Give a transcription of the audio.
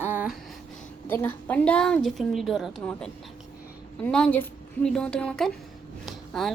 Tengah pandang je family diorang tengah makan. Okay. Pandang je family diorang tengah makan.